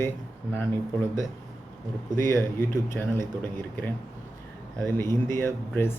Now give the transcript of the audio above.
நான் இப்பொழுது ஒரு புதிய யூடியூப் சேனலை தொடங்கியிருக்கிறேன். அதில் இந்தியா.